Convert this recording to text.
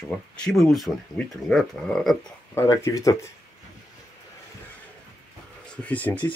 Ceva. Ce băi, ursune? Uite-l, gata, gata, are activitate. Să fiți simțiți.